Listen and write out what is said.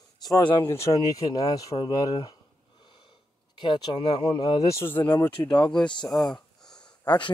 As far as I'm concerned, you couldn't ask for a better catch on that one. This was the number 2 Dogless. I actually